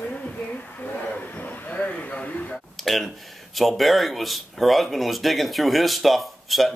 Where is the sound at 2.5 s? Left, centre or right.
Centre.